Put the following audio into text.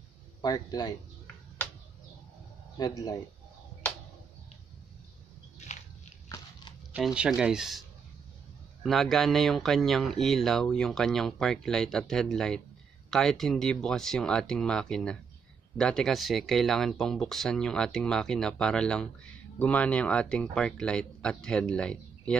Park light. Headlight. Ayan siya guys. Nagana yung kanyang ilaw, yung kanyang park light at headlight kahit hindi bukas yung ating makina. Dati kasi kailangan pang buksan yung ating makina para lang gumana yung ating park light at headlight. Yan.